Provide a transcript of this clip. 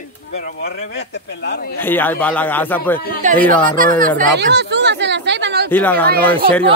Pero vos al revés, te pelaron. Y ahí va la gasa, pues. Y la agarró de verdad. Dijo, súbase la ceiba, no. Y la agarró en serio.